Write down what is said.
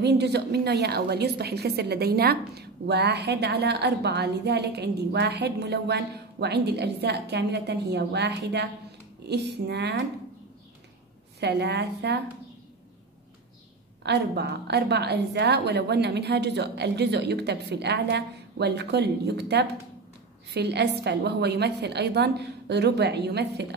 جزء منه يا أول، يصبح الكسر لدينا 1/4. لذلك عندي 1 ملون وعندي الأجزاء كاملة هي 1، 2، 3، 4، 4 أجزاء ولونا منها جزء. الجزء يكتب في الأعلى والكل يكتب في الأسفل، وهو يمثل أيضا ربع، يمثل.